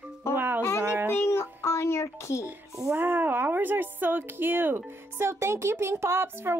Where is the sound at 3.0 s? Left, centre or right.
Right.